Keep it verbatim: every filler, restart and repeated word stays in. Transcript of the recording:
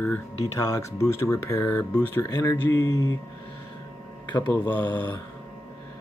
Detox, booster repair, booster energy, couple of uh,